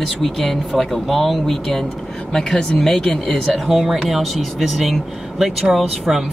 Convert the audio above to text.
This weekend for like a long weekend. My cousin Megan is at home right now. She's visiting Lake Charles from